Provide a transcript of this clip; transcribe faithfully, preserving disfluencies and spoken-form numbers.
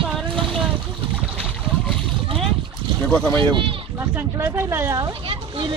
Para ver el hondo de aquí. ¿Eh? ¿Qué cosa me llevo? La chancleta y la llave. Y